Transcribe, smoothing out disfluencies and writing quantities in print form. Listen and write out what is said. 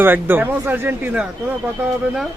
একদম। ভ্যামোস আর্জেন্টিনা, কোনো কথা হবে না।